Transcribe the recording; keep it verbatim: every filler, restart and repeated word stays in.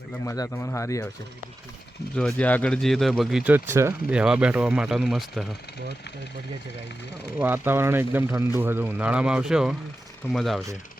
એટલે મજા તમને સારી આવશે. જો હજી આગળ જઈએ તો એ બગીચો જ છે, બેહવા બેઠવા માટેનું મસ્ત છે. बहुत बढ़िया जगह है ये। વાતાવરણ એકદમ ઠંડુ છે. જો ઉનાળામાં આવશો તો મજા આવશે.